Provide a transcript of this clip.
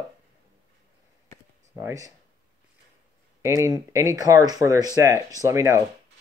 Nice. Any cards for their set, just let me know.